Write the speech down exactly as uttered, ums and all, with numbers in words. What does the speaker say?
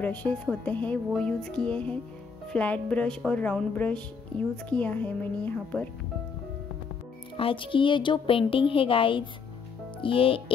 Brushes होते हैं वो यूज़ किए हैं। फ्लैट ब्रश और round brush use किया है मैंने यहाँ पर। आज की ये जो पेंटिंग है गाइज, ये।